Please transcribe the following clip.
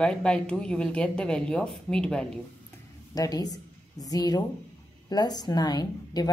Divide by 2, you will get the value of mid value, that is 0 plus 9 divided.